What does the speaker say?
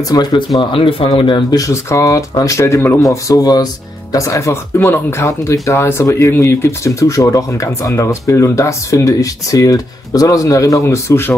Zum Beispiel jetzt mal angefangen mit der Ambitious Card, dann stellt ihr mal um auf sowas, dass einfach immer noch ein Kartentrick da ist, aber irgendwie gibt es dem Zuschauer doch ein ganz anderes Bild und das, finde ich, zählt, besonders in der Erinnerung des Zuschauers.